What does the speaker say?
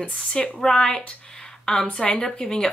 Sit right. So I ended up giving it